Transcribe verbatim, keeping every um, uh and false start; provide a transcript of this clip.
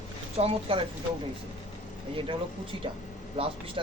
চমৎকার ফুটে উঠেছে। এই যে এটা হলো কুচিটা, ব্লাউজ পিসটা।